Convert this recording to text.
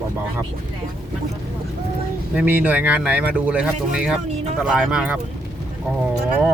เบาๆครับ ไม่มีหน่วยงานไหนมาดูเลยครับตรงนี้ครับ อันตรายมากครับ โอ้โห